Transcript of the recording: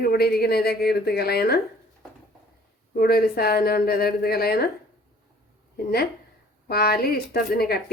ഇവിടെ ഇരിക്കുന്ന ഇതൊക്കെ എടുത്ത് കളയണം. ഇവിടെ ഒരു സാധനമുണ്ട്, അതെടുത്ത് കളയണം. പിന്നെ വാല് ഇഷ്ടത്തിന് കട്ട്.